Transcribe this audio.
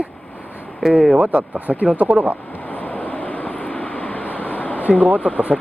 ね、渡った先のところが、信号渡った先。